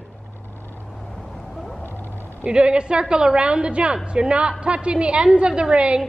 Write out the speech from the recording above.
You're doing a circle around the jumps. You're not touching the ends of the ring.